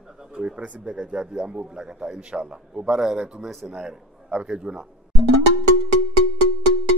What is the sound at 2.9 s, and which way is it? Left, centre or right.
Speech, centre.